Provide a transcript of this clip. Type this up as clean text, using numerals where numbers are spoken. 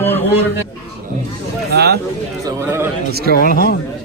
Huh? What's going on?